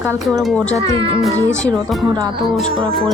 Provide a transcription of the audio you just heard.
কালকে ওরা বরযাত্রী গিয়েছিল, তখন রাতও ওরা করে।